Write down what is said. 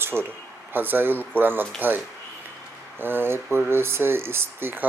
ফাজাইলুল কোরআন অধ্যায়। এরপরে রয়েছে।